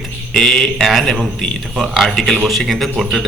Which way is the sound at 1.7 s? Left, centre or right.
Centre.